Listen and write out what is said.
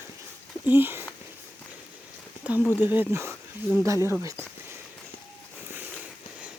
І там буде видно, що будемо далі робити.